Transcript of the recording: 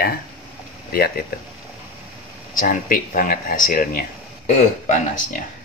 Ya, lihat itu. Cantik banget hasilnya. Panasnya.